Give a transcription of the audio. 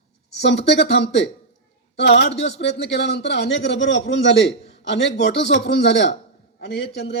संपते का थांबते? तर 8 दिवस प्रयत्न केल्यानंतर अनेक रबर वापरून झाले, अनेक बॉटल्स वापरून झाल्या आणि हे चंद्र.